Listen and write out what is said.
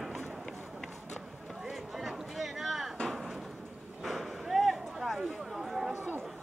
Dai, no, su.